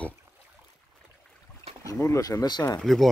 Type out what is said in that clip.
Σμούλωσε μέσα. Λοιπόν.